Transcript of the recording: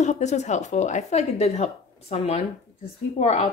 I hope this was helpful. I feel like it did help someone because people are out